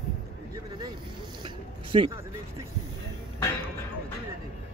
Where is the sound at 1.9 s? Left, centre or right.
Right.